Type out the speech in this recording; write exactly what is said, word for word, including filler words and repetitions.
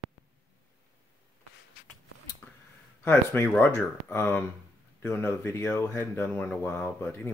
Hi, it's me, Roger. Um, doing another video. Hadn't done one in a while, but anyway.